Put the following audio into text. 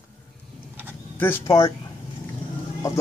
This part of the